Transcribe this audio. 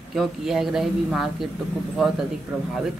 क्योंकि यह ग्रह भी मार्केट को बहुत अधिक प्रभावित।